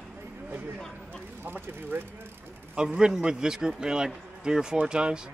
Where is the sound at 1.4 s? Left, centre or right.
Right.